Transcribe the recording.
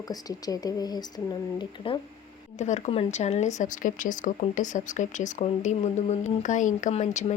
ఒక స్టిచ్ అయితే వేసేస్తున్నానండి ఇక్కడ. ఇంతవరకు మన ఛానల్ని సబ్స్క్రైబ్ చేసుకోకుంటే సబ్స్క్రైబ్ చేసుకోండి. ముందు ముందు ఇంకా ఇంకా మంచి.